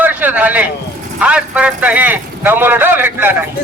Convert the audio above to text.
वर्ष झाले, आजपर्यंत ही नमुना भेटला नाही.